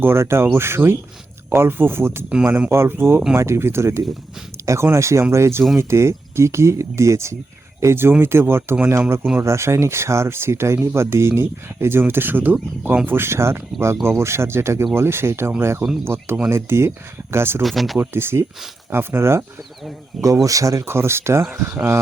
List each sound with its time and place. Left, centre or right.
0.0 s speech: right
17.6 s speech: centre
17.9 s speech: right
20.2 s speech: right